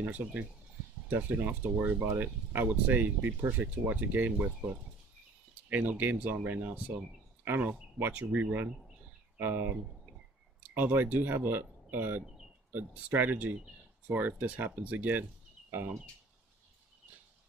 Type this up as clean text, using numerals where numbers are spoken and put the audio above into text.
Or something. Definitely don't have to worry about it. I would say it'd be perfect to watch a game with, but ain't no games on right now, so I don't know, watch a rerun. Although I do have a strategy for if this happens again.